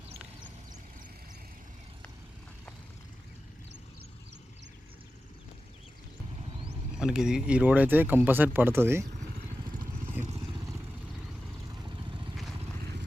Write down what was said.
మనకి ఇది ఈ రోడ్ అయితే కంపల్సరీ పడుతుంది.